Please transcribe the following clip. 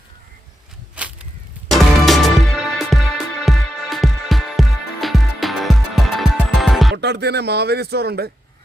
തൊട്ടടുത്ത് തന്നെ മാവേലി സ്റ്റോറുണ്ട്.